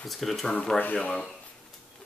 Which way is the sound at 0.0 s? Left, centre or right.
Centre.